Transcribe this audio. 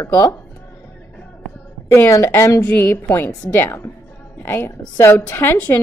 Circle, and mg points down. Okay? So tension